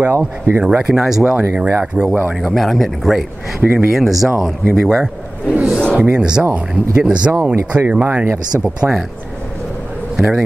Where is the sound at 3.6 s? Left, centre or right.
Right.